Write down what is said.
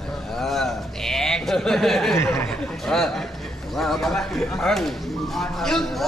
แตก มา มา ปัง จึ๊ก